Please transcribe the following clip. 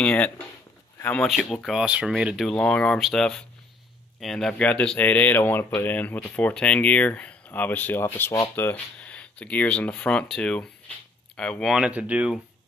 At how much it will cost for me to do Longarm stuff, and I've got this 8.8 I want to put in with the 410 gear. Obviously I'll have to swap the gears in the front too. I wanted to do